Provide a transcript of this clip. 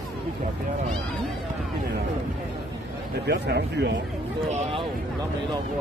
去小边啦，进来啦，哎，不要踩上去哦。对啊，我刚没绕过。